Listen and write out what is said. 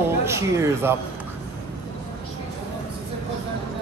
Cheers up.